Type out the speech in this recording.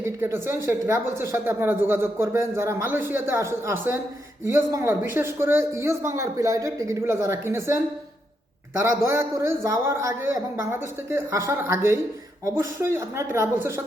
Ticket কেটেছেন সেই ট্রাভেলসের সাথে আপনারা যোগাযোগ করবেন। যারা মালয়েশিয়াতে আসেন, ইউএস বাংলার, বিশেষ করে ইউএস বাংলার ফ্লাইটের টিকিটগুলো যারা কিনেছেন তারা দয়া করে যাওয়ার আগে এবং বাংলাদেশ থেকে আসার আগেই অবশ্যই আপনার ট্রাভেলসের সাথে।